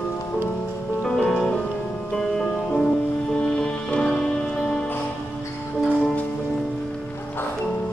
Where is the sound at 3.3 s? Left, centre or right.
Centre.